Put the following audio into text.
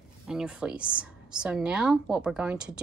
And your fleece. So now what we're going to do